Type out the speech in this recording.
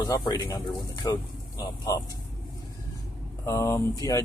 Was operating under when the code popped. PID.